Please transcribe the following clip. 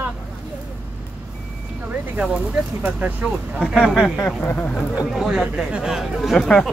Io vedi che vonnu un piattu di pasta asciutta e un vinu. Poi ha detto.